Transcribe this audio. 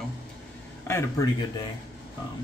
I had a pretty good day.